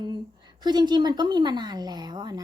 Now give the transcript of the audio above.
คือจริงๆมันก็มีมานานแล้วอะนะ